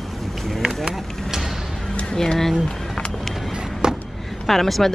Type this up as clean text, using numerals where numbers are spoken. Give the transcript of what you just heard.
Take care of that. Yan. Para mas madali.